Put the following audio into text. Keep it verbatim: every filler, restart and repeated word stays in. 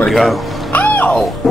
Go. Oh!